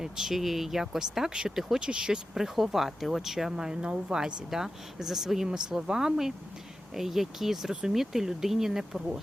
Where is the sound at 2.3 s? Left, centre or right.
Centre.